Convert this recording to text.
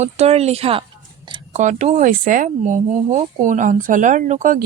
উত্তৰ লিখা। কটো হৈছে মহোহো কোন অঞ্চলৰ লোকগীত?